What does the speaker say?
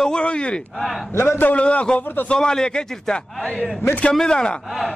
Wuxuu yidhi laba dawladood koonfurta Soomaaliya ka jirta, mid ka midana.